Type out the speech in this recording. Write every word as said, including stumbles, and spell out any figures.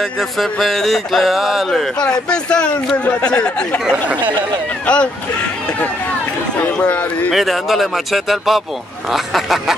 Que se pericle, dale. Para empezando el machete. ¿Ah? Mire, dándole machete al papo.